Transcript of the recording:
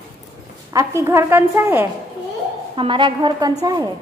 आपकी घर कौन सा है? हमारा घर कौन सा है?